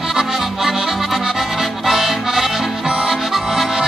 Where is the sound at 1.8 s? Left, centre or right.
Centre.